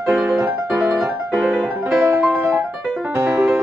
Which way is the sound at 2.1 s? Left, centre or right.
Right.